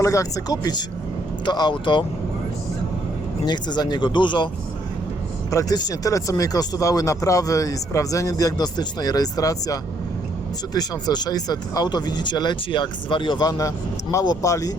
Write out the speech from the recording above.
Kolega chce kupić to auto, nie chce za niego dużo. Praktycznie tyle, co mnie kosztowały naprawy i sprawdzenie diagnostyczne i rejestracja. 3600. Auto, widzicie, leci jak zwariowane, mało pali.